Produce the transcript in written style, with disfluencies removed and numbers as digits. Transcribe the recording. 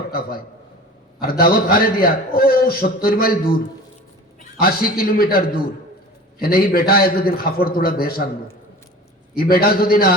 একটা পায়। আর দাওয়াত কারে দিয়ার? অউ 70 মাইল দূর, 80 কিলোমিটার দূর। কেনে ই বেটা এতদিন কাপড় তুলা বেশ আনবো। ই বেটা যদি না।